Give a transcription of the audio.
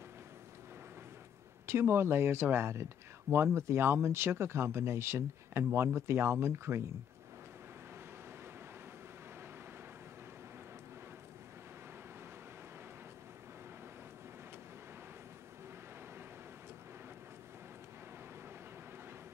Two more layers are added, one with the almond sugar combination and one with the almond cream.